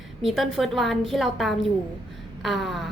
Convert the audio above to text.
มีเติ้ลเฟิร์สวันที่เราตามอยู่